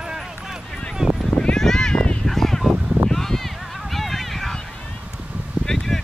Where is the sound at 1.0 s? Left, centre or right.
Centre.